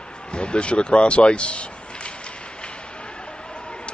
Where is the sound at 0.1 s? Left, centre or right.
Left.